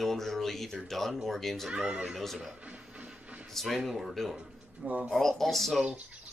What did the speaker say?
No one's really either done or games that no one really knows about. That's mainly what we're doing. Well, Also,